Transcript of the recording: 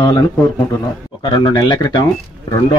కావాలని కోరుకుంటున్నాం. ఒక 2 నెలల క్రితం 2